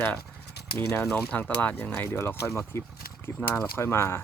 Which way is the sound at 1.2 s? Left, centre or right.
Centre.